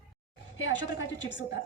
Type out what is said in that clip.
हे अशा प्रकारचे चिप्स होतात.